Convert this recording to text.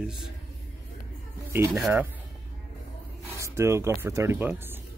8.5. Still going for 30 bucks.